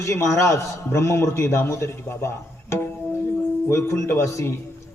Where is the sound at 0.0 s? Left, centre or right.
Left.